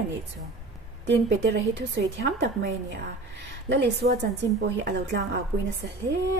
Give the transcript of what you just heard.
A nih chu. Tin, Petera hi thusawi thiam tak mai a ni a, Lal Isua chanchin pawh hi a lo tlang aupui nasa hle.